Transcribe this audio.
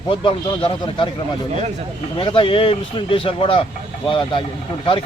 ప్రోద్బలంతో జరుగుతున్న కార్యక్రమాలు ఇవి. ఇంక మిగతా ఏ ముస్లిం దేశాలు కూడా ఇటువంటి కార్యక్రమాలు.